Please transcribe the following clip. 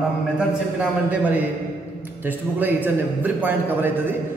మనం మెథడ్ చెప్పినామంటే మరి టెక్స్ట్ బుక్లో each and every point cover అవుతుంది.